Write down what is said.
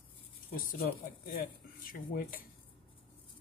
Twist it up like that. It's your wick.